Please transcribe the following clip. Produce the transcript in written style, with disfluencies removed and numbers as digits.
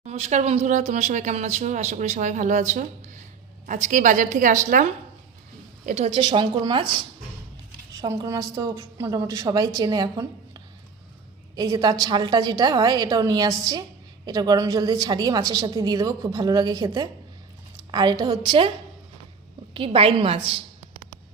নমস্কার বন্ধুরা, তোমরা সবাই কেমন আছো? আশা করি সবাই ভালো আছো। আজকেই বাজার থেকে আসলাম। এটা হচ্ছে শঙ্কর মাছ। শঙ্কর মাছ তো মোটামুটি সবাই চেনে এখন। এই যে তার ছালটা যেটা হয় এটাও নিয়ে আসছি। এটা গরম জল দিয়ে ছাড়িয়ে মাছের সাথে দিয়ে দেবো, খুব ভালো লাগে খেতে। আর এটা হচ্ছে কি বাইন মাছ।